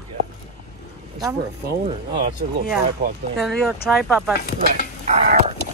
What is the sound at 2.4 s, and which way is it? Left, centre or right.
Speech, right.